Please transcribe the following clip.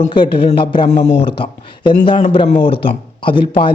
കേട്ടിട്ടുണ്ട് ബ്രഹ്മമുഹൂർത്തം. എന്താണ് ബ്രഹ്മമുഹൂർത്തം? അതിൽ.